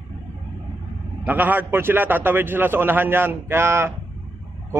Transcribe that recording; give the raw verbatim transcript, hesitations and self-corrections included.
Naka-hardport sila, tatawid sila sa unahan yan. Kaya